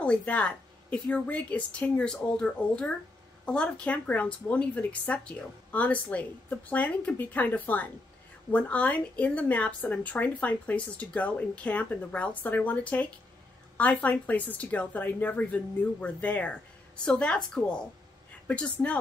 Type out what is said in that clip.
Only that, if your rig is 10 years old or older, a lot of campgrounds won't even accept you. Honestly, the planning can be kind of fun. When I'm in the maps and I'm trying to find places to go and camp and the routes that I want to take, I find places to go that I never even knew were there. So that's cool. But just know,